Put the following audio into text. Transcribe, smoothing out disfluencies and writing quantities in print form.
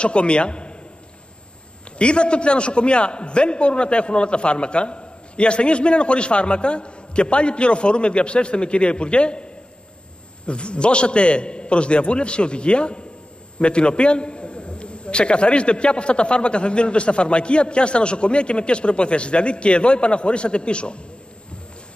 Νοσοκομεία. Είδατε ότι τα νοσοκομεία δεν μπορούν να τα έχουν όλα τα φάρμακα. Οι ασθενείς μείναν χωρίς φάρμακα και πάλι πληροφορούμε, διαψεύστε με κυρία Υπουργέ, δώσατε προς διαβούλευση οδηγία με την οποία ξεκαθαρίζετε ποια από αυτά τα φάρμακα θα δίνονται στα φαρμακεία, ποια στα νοσοκομεία και με ποιες προϋποθέσεις. Δηλαδή και εδώ επαναχωρήσατε πίσω.